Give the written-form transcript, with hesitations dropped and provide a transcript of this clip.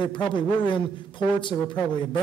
They probably were in ports. They were probably abandoned.